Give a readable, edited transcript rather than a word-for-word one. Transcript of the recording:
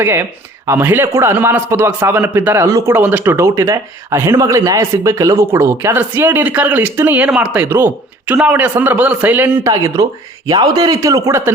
ಜೊತೆಗೆ ಆ ಮಹಿಳೆ ಕೂಡ ಅನುಮಾನಾಸ್ಪದವಾಗಿ ಸಾವನ್ನಪ್ಪಿದ್ದಾರೆ. ಅಲ್ಲೂ ಕೂಡ ಒಂದಷ್ಟು ಡೌಟ್ ಇದೆ. ಆ ಹೆಣ್ಮಗಳಿಗೆ ನ್ಯಾಯ ಸಿಗಬೇಕು, ಎಲ್ಲವೂ ಕೂಡ ಓಕೆ. ಆದರೆ CID ಅಧಿಕಾರಿಗಳು ಇಷ್ಟು ದಿನ ಏನು ಮಾಡ್ತಾ ಇದ್ರು? ಚುನಾವಣೆಯ ಸಂದರ್ಭದಲ್ಲಿ ಸೈಲೆಂಟ್ ಆಗಿದ್ರು. ಯಾವುದೇ ರೀತಿಯಲ್ಲೂ ಕೂಡ.